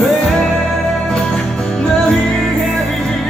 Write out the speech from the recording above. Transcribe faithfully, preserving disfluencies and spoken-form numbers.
나 위해.